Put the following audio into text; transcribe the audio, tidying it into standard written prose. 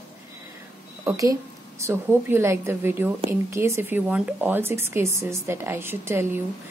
Okay, so hope you like the video. In case if you want all 6 cases that I should tell you,